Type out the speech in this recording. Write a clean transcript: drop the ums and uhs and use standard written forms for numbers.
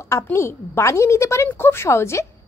আপনি বানিয়ে নিতে পারেন খুব সহজে।